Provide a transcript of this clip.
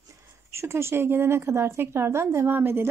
Şu köşeye gelene kadar tekrardan devam edelim.